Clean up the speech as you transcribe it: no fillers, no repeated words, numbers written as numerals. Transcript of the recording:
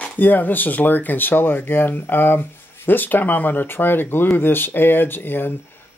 Yeah, this is Larry Kinsella again. This time I'm going to try to glue this adze in.